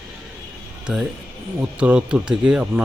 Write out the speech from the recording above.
তাই উত্তরা উত্তর থেকে আপনার।